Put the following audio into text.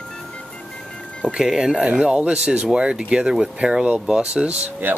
Okay, and all this is wired together with parallel buses? Yeah.